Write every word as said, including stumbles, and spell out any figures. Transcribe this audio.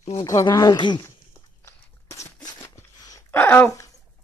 You look like a monkey. Uh-oh.